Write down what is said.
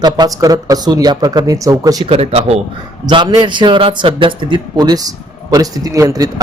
तपास करत असून या प्रकरणी चौकशी करीत आहोत. जामनेर शहरात सध्या स्थितीत पोलीस परिस्थिती नियंत्रित.